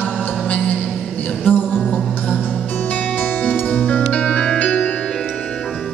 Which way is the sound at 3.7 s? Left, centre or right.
Left.